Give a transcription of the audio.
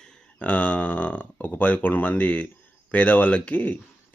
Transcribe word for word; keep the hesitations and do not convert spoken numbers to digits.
ఆ, ఒక పదకొండు మంది పేదవాళ్ళకి.